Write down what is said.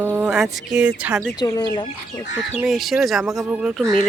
আজকে ছাদে চলে এলাম। প্রথমে এসে না জামা কাপড়গুলো একটু মেলে।